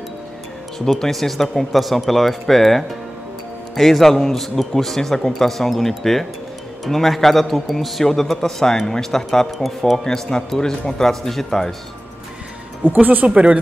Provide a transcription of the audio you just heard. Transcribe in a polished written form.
Sou doutor em Ciência da Computação pela UFPE, ex-aluno do curso de Ciência da Computação do UNIPÊ, e no mercado atuo como CEO da DataSign, uma startup com foco em assinaturas e contratos digitais. O curso superior de